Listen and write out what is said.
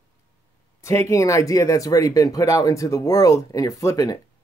Taking an idea that's already been put out into the world and you're flipping it.